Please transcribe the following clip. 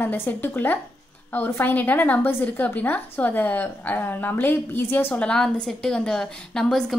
அந்த செட்டுக்குள்ளே ஒரு ஃபைனைட்டான நம்பர்ஸ் இருக்குது அப்படின்னா, ஸோ அதை நம்மளே ஈஸியாக சொல்லலாம். அந்த செட்டு அந்த நம்பர்ஸ்க்கு.